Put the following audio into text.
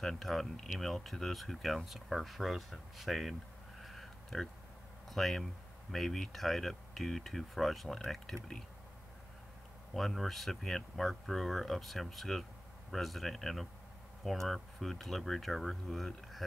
Sent out an email to those whose accounts are frozen, saying their claim may be tied up due to fraudulent activity. One recipient, Mark Brewer of San Francisco resident and a former food delivery driver who